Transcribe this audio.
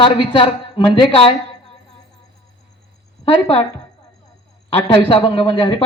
विचार म्हणजे काय? हरिपाठ. 28 अभंग म्हणजे हरिपाठ.